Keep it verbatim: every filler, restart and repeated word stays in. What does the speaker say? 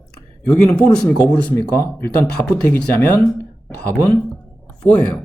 여기는 for를 씁니까? of를 씁니까? 일단 답부터 얘기하자면 답은 for예요.